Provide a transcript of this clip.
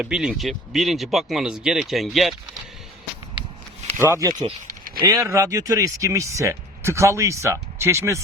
Bilin ki birinci bakmanız gereken yer radyatör. Eğer radyatör eskimişse, tıkalıysa, çeşme